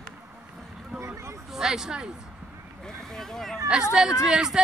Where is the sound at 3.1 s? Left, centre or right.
Centre.